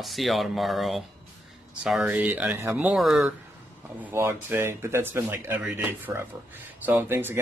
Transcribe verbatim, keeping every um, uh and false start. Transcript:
I'll see y'all tomorrow. Sorry I didn't have more of a vlog today, but that's been like every day forever. So thanks again.